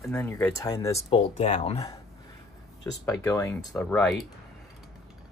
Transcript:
And then you're going to tighten this bolt down just by going to the right.